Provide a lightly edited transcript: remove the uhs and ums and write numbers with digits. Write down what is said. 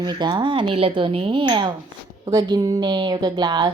ఇక నీళ్ళతోని ఒక గిన్నె, ఒక గ్లాస్.